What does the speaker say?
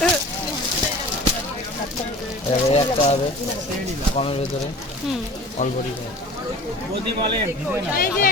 এবারে একটা হবে কমের ভেতরে, অল বডি।